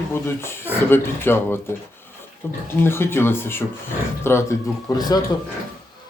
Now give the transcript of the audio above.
Будуть себе підтягувати. Тобто не хотілося, щоб втратити двох поросяток.